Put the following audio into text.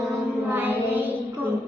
Alaikum.